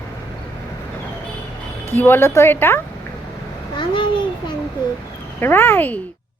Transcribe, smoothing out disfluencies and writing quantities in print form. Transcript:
কি বলো তো এটা? বাঙালি প্যানকেক। রাইট।